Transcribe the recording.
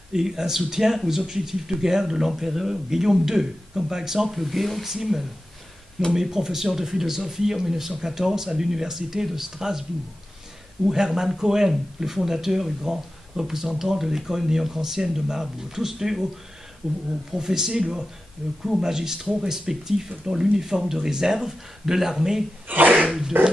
Et un soutien aux objectifs de guerre de l'empereur Guillaume II, comme par exemple Georg Simmel, nommé professeur de philosophie en 1914 à l'université de Strasbourg, ou Hermann Cohen, le fondateur et grand représentant de l'école néo-kantienne de Marbourg. Tous deux ont professé leurs cours magistraux respectifs dans l'uniforme de réserve de l'armée de